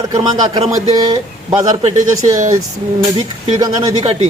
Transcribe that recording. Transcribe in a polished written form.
क्रमांक 11मध्ये बाजारपेठेच्या नदी तिळगंगा नदीकाठी.